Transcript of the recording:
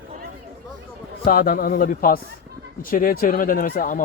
Sağdan Anıl'a bir pas. İçeriye çevirme denemesi ama.